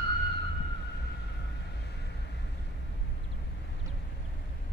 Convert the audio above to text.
(no speech)